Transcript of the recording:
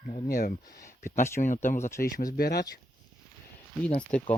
No nie wiem, 15 minut temu zaczęliśmy zbierać. I idąc tylko.